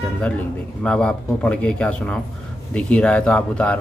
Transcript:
अंदर लिख देंगे। मैं अब आपको पढ़ के क्या सुनाऊँ, दिख ही रहा है तो आप उतार।